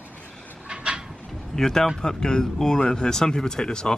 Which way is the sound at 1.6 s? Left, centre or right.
Centre.